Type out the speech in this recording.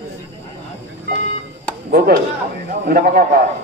கோகுல் இந்த பக்கம்.